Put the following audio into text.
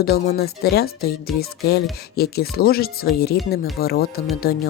До монастиря стоїть дві скелі, які служать своєрідними воротами до нього.